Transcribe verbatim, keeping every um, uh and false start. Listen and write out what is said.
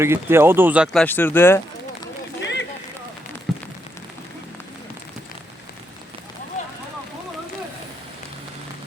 Gitti. O da uzaklaştırdı.